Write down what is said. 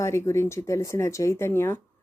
వారి గురించి తెలిసిన చైతన్య.